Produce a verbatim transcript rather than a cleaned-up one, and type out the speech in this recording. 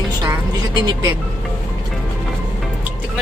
Siya. Hindi siya tinipid. Tikman.